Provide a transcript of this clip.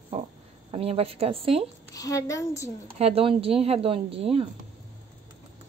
Ó, a minha vai ficar assim. Redondinha. Redondinha, redondinha.